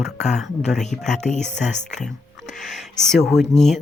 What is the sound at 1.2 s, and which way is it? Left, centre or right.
Speech, left.